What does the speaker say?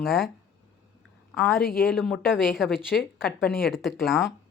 6-7 முட்டை வேக வச்சு கட் பண்ணி எடுத்துக்கலாம்.